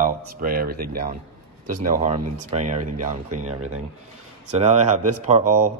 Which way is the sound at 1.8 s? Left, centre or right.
Right.